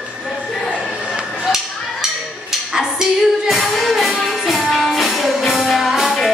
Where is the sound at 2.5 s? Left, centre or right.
Centre.